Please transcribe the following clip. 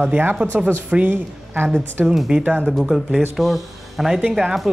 The app itself is free and it's still in beta in the Google Play Store. And I think the app